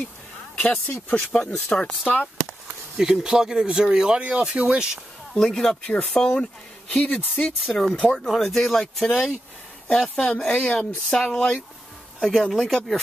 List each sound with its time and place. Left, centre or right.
0.6 s speech: left
3.0 s speech: centre
5.3 s speech: centre
7.6 s speech: centre